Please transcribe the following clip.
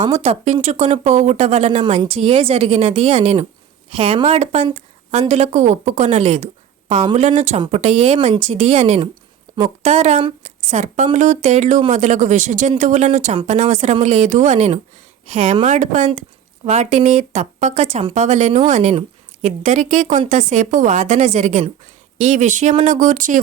పాము తప్పించుకొని పోవుట వలన మంచియే జరిగినది అనెను. హేమాడ్ పంత్ అందులకు ఒప్పుకొనలేదు. పాములను చంపుటయే మంచిది అనెను. ముక్తారాం సర్పములు తేళ్లు మొదలగు విషజంతువులను చంపనవసరము లేదు అనెను. హేమాడ్ పంత్ వాటిని తప్పక చంపవలెను అనెను. ఇద్దరికీ కొంతసేపు వాదన జరిగెను. ఈ విషయమును గూర్చి.